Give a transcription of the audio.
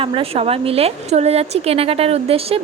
আমরা সবাই মিলে চলে যাচ্ছি কেনাকাটার উদ্দেশ্যে।